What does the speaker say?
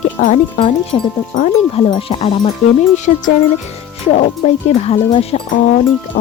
অনেক অনেক স্বাগতম, অনেক ভালোবাসা। আর আমার এম এ বিশ্বাস চ্যানেলে সবাইকে ভালোবাসা অনেক।